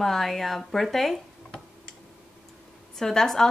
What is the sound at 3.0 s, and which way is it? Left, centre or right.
Speech, centre.